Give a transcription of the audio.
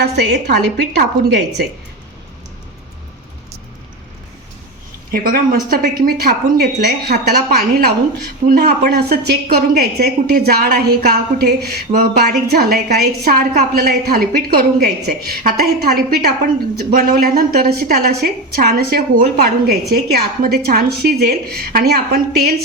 असं हे थालीपीठ थापून घ्यायचंय. हे बघा, मस्तपैकी मी थापून घेतलंय. हाताला पाणी लावून पुन्हा आपण असं चेक करून घ्यायचंय, कुठे जाड आहे का, कुठे बारीक झालंय का. एक सारखं आपल्याला हे थालीपीठ करून घ्यायचंय. आता हे थालीपीठ आपण बनवल्यानंतर असे त्याला असे छान असे होल पाडून घ्यायचे की आतमध्ये छान शिजेल आणि आपण तेल.